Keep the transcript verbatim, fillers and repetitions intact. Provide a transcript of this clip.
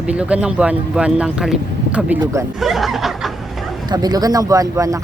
Kabilugan ng buwan, buwan ng kalib- kabilugan. Kabilugan ng buwan, buwan ng.